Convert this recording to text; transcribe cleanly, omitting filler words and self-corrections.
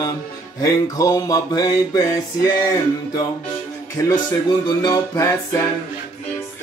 En coma, baby, siento que los segundos no pasan.